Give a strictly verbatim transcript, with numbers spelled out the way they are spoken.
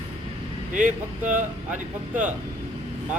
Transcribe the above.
ते फक्त आणि फक्त.